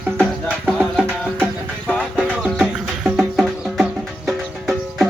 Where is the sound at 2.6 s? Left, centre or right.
Centre.